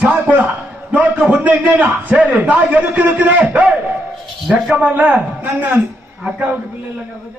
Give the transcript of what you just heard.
சாக்குடா நோக்கு பொண்ணு என்னன்னா. சரி. நான் எதுக்கு இருக்கிறேன்? வெக்கமா இல்ல? நான் அக்காவுக்கு பிள்ளை இல்லைங்கிறதுக்கு.